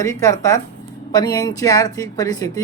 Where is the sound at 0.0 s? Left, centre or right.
Centre.